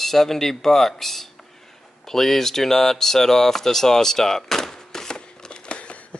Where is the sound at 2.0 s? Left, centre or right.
Centre; by 6.2 s left.